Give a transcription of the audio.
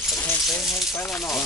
แห้งไป แห้งไปแล้วเนาะ